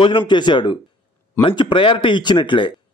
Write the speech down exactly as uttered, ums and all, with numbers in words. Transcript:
భోజనం చేశాడు. మంచి ప్రయారిటీ ఇచ్చినట్లే.